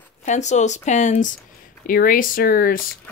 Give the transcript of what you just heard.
Pencils, pens, erasers.